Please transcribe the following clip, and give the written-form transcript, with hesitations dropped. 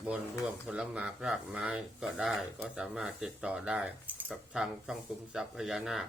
บนร่วมผลหมากรากไม้ก็ได้ก็สามารถติดต่อได้กับทางช่องขุมทรัพย์พญานาค